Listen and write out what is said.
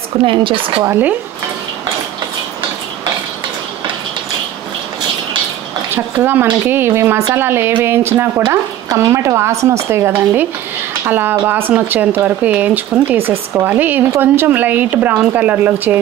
వేసుకుని ఏం చేసుకోవాలి, చక్కగా మనకి ఇవి మసాలాలు ఏ వేయించినా కూడా కమ్మటి వాసన వస్తాయి కదండి, అలా వాసన వచ్చేంత వరకు వేయించుకుని తీసేసుకోవాలి. ఇవి కొంచెం లైట్ బ్రౌన్ కలర్లోకి చేంజ్.